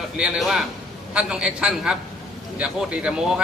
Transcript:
เรียนเลยว่าท่านต้อง action ครับอย่าพูดตีแต่โม้ครับ